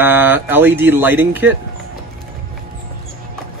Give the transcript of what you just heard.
LED lighting kit.